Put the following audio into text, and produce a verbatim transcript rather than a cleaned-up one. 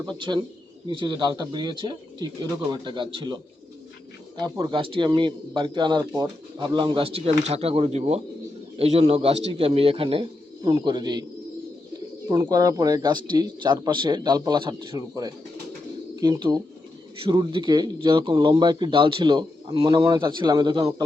পাচ্ছেন নিচে যে ডালটা বেরিয়েছে, ঠিক এরকম একটা গাছ ছিল। তারপর গাছটি আমি বাড়িতে আনার পর ভাবলাম গাছটিকে আমি ছাঁকড়া করে দিব, এই জন্য গাছটিকে আমি এখানে প্রুন করে দিই। প্রুন করার পরে গাছটি চারপাশে ডালপালা ছাড়তে শুরু করে, কিন্তু শুরুর দিকে যেরকম লম্বা একটি ডাল ছিল, আমি মনে মনে চাচ্ছিলাম এরকম একটা।